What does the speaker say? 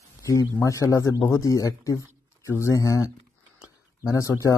जी माशाल्लाह से बहुत ही एक्टिव चूज़े हैं। मैंने सोचा।